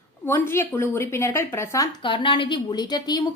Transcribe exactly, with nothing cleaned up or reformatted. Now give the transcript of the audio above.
ஒன்றிய குழு உறுப்பினர்கள் பிரசாந்த், கருணாநிதி உள்ளிட்ட திமுக.